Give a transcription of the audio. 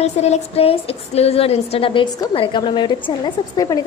Serial express exclusive and instant அப்டேட்ஸ்க்கு மறக்காம நம்ம YouTube சேனலை சப்ஸ்கிரைப் பண்ணி.